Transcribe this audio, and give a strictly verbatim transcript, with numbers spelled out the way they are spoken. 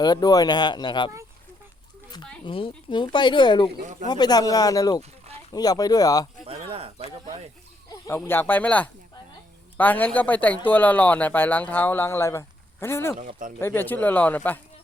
อิร์ธด้วยนะฮะนะครับ หนูหนูไปด้วยเหรอลูกพ่อไปทำงานนะลูกหนูอยากไปด้วยเหรอ ไปไหมล่ะ ไปก็ไป เอาอยากไปไหมล่ะ ไปงั้นก็ไปแต่งตัวหล่อๆหน่อยไปล้างเท้าล้างอะไรไปไปเร็ว น้องกัปตัน ๆไปเปลี่ยนชุดหล่อๆหน่อยไป